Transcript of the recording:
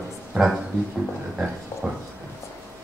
Pracownikiem w redakcji polskiej.